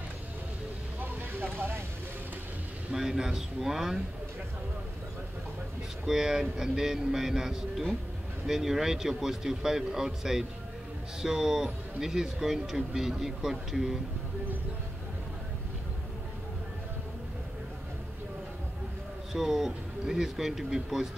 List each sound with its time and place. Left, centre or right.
1.3 s a sound: right
2.9 s speech: centre
6.0 s speech: centre
19.3 s speech: centre